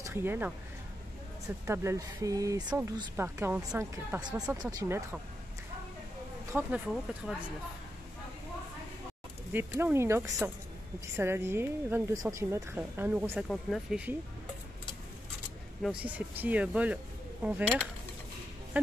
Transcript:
Industriel. Cette table, elle fait 112 par 45 par 60 cm. 39,99 €. Des plats en inox, un petit saladier, 22 cm, 1,59 € les filles. Là aussi, ces petits bols en verre.